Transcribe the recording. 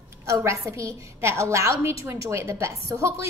a recipe that allowed me to enjoy it the best. So hopefully